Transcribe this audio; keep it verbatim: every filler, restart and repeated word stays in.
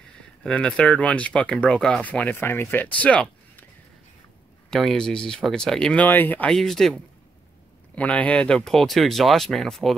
And then the third one just fucking broke off when it finally fit. So, don't use these. These fucking suck. Even though I, I used it when I had to pull two exhaust manifold.